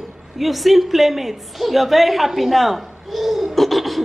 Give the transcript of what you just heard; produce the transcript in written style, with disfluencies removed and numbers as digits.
You've seen Playmates. You're very happy now.